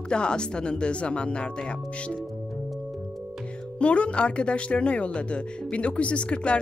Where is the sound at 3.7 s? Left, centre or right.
Left.